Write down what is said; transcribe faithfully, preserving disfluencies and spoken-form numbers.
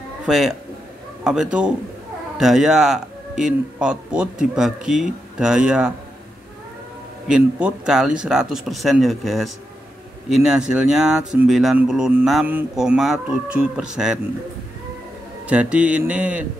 V apa itu daya in output dibagi daya input kali seratus persen ya guys. Ini hasilnya sembilan puluh enam koma tujuh persen. Jadi ini.